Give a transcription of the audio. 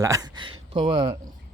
ละ เพราะว่า